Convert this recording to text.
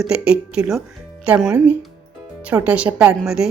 होते 1 किलो, त्यामुळे मी छोट्याशा पॅनमध्ये.